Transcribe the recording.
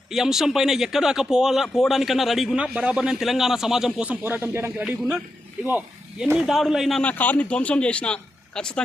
ఈ అంశం పైన ఎక్కడ దాకా పోవడానికన్నా రెడీగా ఉన్నా. బరాబర్ నేను తెలంగాణ సమాజం కోసం పోరాటం చేయడానికి రెడీగా ఉన్నా. ఇగో ఎన్ని దాడులైనా నా కార్ని ధ్వంసం చేసినా ఖచ్చితంగా.